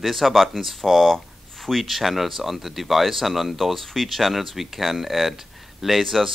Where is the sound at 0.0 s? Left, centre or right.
Centre.